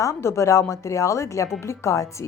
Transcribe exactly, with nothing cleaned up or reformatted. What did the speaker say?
Там добирав матеріали для публікацій.